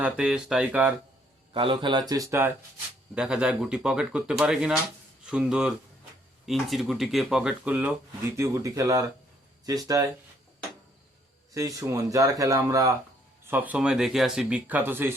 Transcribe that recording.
হাতে স্ট্রাইকার কালো খেলার চেষ্টায়, দেখা যায় গুটি পকেট করতে পারে কিনা। সুন্দর ইঞ্চির গুটিকে পকেট করলো। দ্বিতীয় গুটি খেলার চেষ্টায় সেই সুমন, যার খেলা আমরা সব সময় দেখে আসি, বিখ্যাত সেই।